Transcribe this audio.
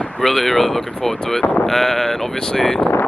Really, really looking forward to it. And obviously,